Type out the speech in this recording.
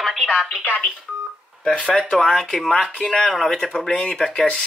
Normativa applicabile. Perfetto anche in macchina, non avete problemi perché si